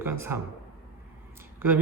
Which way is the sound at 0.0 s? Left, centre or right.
Centre.